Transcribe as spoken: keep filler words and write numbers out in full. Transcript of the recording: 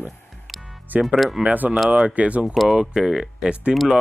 Siempre me ha sonado a que es un juego que Steam lo ha